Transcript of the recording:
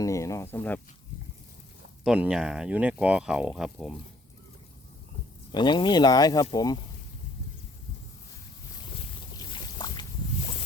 นี่เนาะสำหรับ ต้นหญ้าอยู่ในกอเขาครับผม ก็ยังมีหลายครับผม